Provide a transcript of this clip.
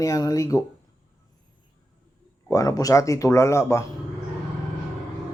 Niya naligo. Kuan na po sa ati tulala ba.